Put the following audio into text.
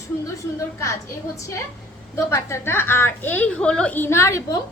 সুন্দর সুন্দর কাজ। এই হচ্ছে দোপাট্টাটা, আর এই হলো ইনার এবং।